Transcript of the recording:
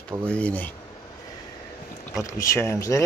Половиной. Подключаем заряд.